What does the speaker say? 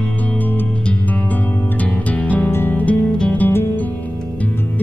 (no speech)